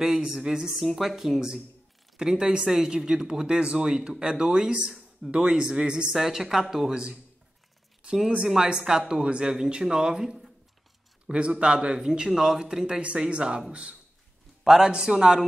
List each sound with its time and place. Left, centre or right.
0.0 s speech: centre
0.7 s speech: centre
6.9 s speech: centre
8.5 s speech: centre
12.0 s speech: centre
14.6 s a man's voice: centre